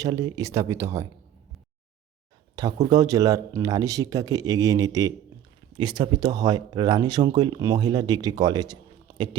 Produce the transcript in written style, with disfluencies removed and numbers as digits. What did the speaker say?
সালে স্থাপিত হয়। ঠাকুরগাঁও জেলার নারী শিক্ষাকে এগিয়ে নিতে স্থাপিত হয় রানীশংকৈল মহিলা ডিগ্রি কলেজ। এটি।